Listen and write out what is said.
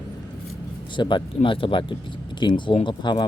สะบัดมาสะบัดกิ่งโค้งครับภาพว่า